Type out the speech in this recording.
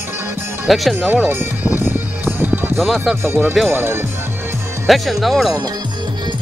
اکشن، دا واړوه مخ، زما سر ته ګوره، بیا واړوه مخ. اکشن، دا واړوه مخ.